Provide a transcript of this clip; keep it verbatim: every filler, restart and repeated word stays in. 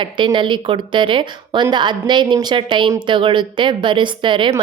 ತಟ್ಟೆನಲ್ಲಿ ಕೊಡ್ತಾರೆ. ಒಂದು ಹದಿನೈದು ನಿಮಿಷ ಟೈಮ್ ತಗೊಳುತ್ತೆ, ಬರಿಸ್ತಾರೆ.